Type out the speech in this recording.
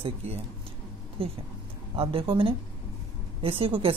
किए हैं, ठीक है। आप देखो मैंने इसी को कैसे।